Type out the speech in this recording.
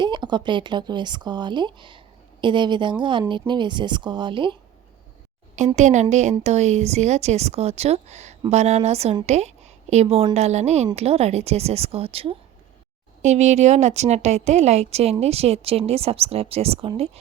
ఒక ప్లేట్లోకి వేసుకోవాలి. ఇదే విధంగా అన్నిటినీ వేసేసుకోవాలి. ఎంతేనండి, ఎంతో ఈజీగా చేసుకోవచ్చు. బనానాస్ ఉంటే ఈ బోండాలని ఇంట్లో రెడీ చేసేసుకోవచ్చు. ఈ వీడియో నచ్చినట్టయితే లైక్ చేయండి, షేర్ చేయండి, సబ్స్క్రైబ్ చేసుకోండి.